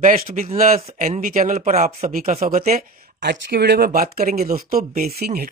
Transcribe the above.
Best business NB channel पर आप सभी का स्वागत है। आज के वीडियो में बात करेंगे दोस्तों बेसिंग।